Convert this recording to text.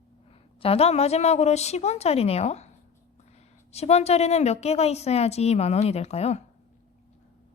자, 다음 마지막으로 10원짜리네요. 10원짜리는 몇 개가 있어야지 10,000원이 될까요?